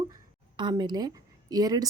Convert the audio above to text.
ಆಮೇಲೆ 2.